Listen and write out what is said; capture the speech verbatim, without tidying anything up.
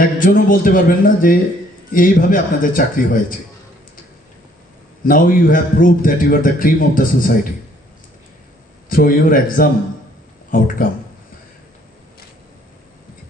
একজনও বলতে পারবেন না যে এইভাবে আপনাদের চাকরি হয়েছে। Now you have proved that you are the cream of the society through your exam outcome.